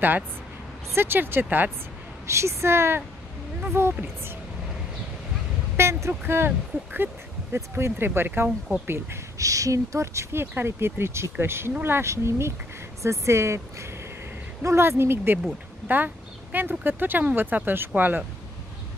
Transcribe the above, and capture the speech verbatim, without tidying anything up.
Să cercetați și să nu vă opriți. Pentru că cu cât îți pui întrebări ca un copil și întorci fiecare pietricică și nu lași nimic să se... Nu luați nimic de bun, da? Pentru că tot ce am învățat în școală